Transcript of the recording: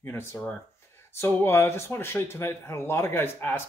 units there are. So I just want to show you tonight, I had a lot of guys ask